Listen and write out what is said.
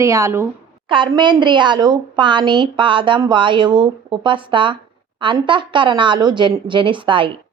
కర్మేంద్రియాలు, పాణి, పాదం, వాయువు, ఉపస్థ, అంతఃకరణాలు జనిస్తాయి.